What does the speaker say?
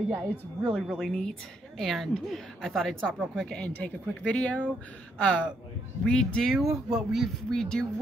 Yeah, it's really, really neat. And I thought I'd stop real quick and take a quick video. We do what we do.